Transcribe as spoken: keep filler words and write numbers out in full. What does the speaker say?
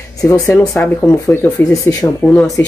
Se você não sabe como foi que eu fiz esse shampoo, não assistiu.